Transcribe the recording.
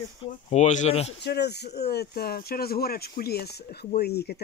Озеро. Через горочку лес, хвойник. Это.